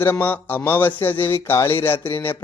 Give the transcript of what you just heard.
ચંદ્રમા અમાવસ્યા જેવી કાળી રાત્રિને.